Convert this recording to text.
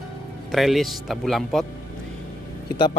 Trellis tabulampot. Kita